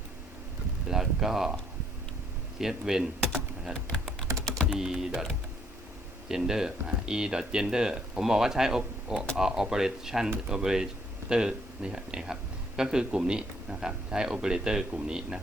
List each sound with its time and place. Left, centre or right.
0.9 s speech: centre
2.6 s speech: centre
4.3 s typing: right
4.7 s speech: centre